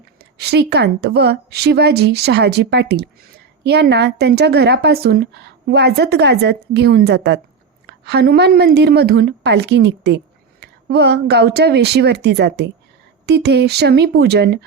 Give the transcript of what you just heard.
श्रीकांत व शिवाजी शहाजी पाटील यांना त्यांच्या घरापासून वाजत गाजत घेऊन जातात. हनुमान मंदिरमधून पालखी निघते व गावच्या वेशीवरती जाते. तिथे शमीपूजन.